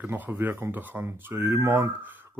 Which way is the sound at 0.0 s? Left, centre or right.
Right.